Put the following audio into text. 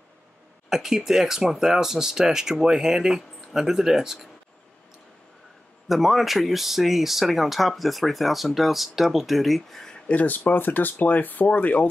I keep the X1000 stashed away handy under the desk. The monitor you see sitting on top of the 3000 does double duty. It is both a display for the old